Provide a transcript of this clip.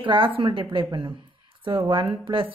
Cross multiply பண்ணும். So 1 plus.